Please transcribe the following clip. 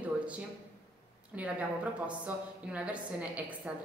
Dolci, noi l'abbiamo proposto in una versione extra.